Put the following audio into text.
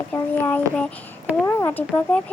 ပြောစရာကြီးပဲ။ဒါပေမဲ့ငါဒီ bucket။